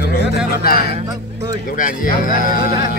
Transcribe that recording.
Lúc đang gì?